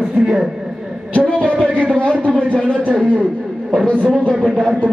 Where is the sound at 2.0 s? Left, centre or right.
Left.